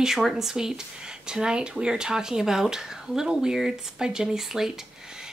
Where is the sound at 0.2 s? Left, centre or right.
Centre.